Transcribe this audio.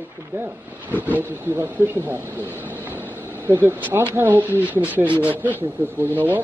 Take them down. Or does the electrician have to do it? Because if I'm kind of hoping he was going to say the electrician, because, well, you know what?